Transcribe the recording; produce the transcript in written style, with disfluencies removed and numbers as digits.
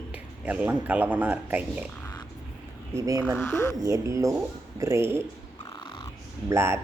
எல்லாம் கலவனாக இருக்காங்க. இவன் வந்து yellow, grey, black.